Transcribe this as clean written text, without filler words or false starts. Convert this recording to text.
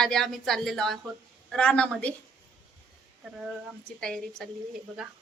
आधी आम्ही चाललेलो आहोत रानामध्ये, तर आमची तयारी चालली आहे. हे बघा.